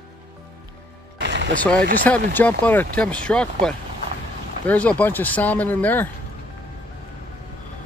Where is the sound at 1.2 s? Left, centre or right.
Right.